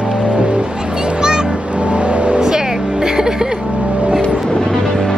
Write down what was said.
Sure.